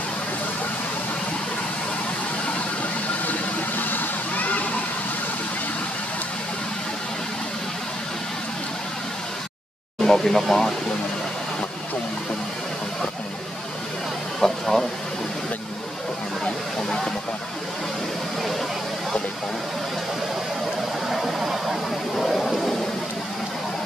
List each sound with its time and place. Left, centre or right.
3.3 s vehicle: left
10.0 s speech: centre
14.4 s speech: centre
21.4 s a sound: centre